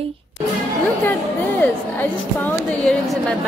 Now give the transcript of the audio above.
Look at this! I just found the earrings in my bag.